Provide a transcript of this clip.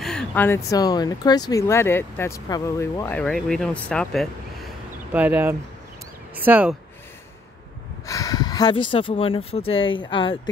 On its own. Of course, we let it. That's probably why, right? We don't stop it. But so have yourself a wonderful day. The